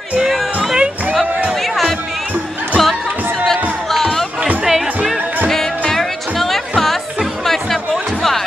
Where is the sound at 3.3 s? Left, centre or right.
Centre.